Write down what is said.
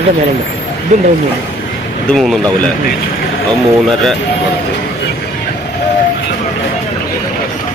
മേലുണ്ട്. ഇതുണ്ടാവും. ഇത് മൂന്നുണ്ടാവൂലേ? അത് 3.5 പുറത്ത്.